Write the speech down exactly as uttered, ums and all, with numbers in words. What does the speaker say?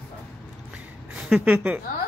No.